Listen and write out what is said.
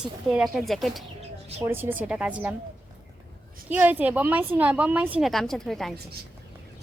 শীতের একটা জ্যাকেট পরেছিল, সেটা কাচলাম। কি হয়েছে? বম্মাইসি নয়, বম্মাইসি নয়, গামছা ধরে টানছে।